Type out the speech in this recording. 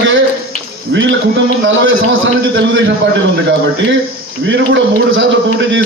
అలాగే వీళ్ళ కుటుంబం 40 సంవత్సరాల నుంచి తెలుగుదేశం పార్టీలో ఉంది కాబట్టి వీరు కూడా 3 సార్లు పోటీ చేసి.